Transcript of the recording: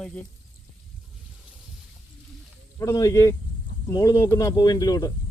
അവിടെ നോക്കിയേ, മോള് നോക്കുന്ന ആ പോയിന്റിലോട്ട്.